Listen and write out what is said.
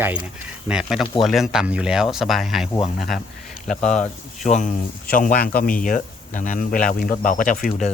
ญ่เนี่ยแหนบไม่ต้องกลัวเรื่องต่ำอยู่แล้วสบายหายห่วงนะครับ แล้วก็ช่วงช่องว่างก็มีเยอะ ดังนั้นเวลาวิ่งรถเบาก็จะ feel เดิม